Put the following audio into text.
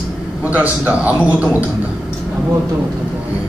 한번 따라하겠습니다. 아무것도 못한다. 아무것도 못한다. 예.